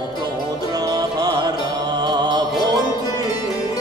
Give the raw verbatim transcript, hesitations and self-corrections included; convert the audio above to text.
Prendra par.